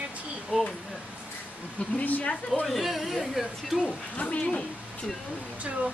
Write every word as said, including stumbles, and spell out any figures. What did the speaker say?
Your teeth. Oh, yeah. She has a Oh, yeah, yeah, yeah. Two. How many? Two. Two.